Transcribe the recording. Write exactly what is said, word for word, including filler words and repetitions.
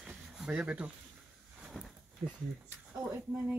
भैया बैठो। ओ एक मैंने।